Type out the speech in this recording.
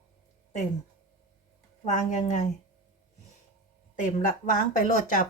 เต็ม วางยังไง เต็มละ วางไปโลดจ้า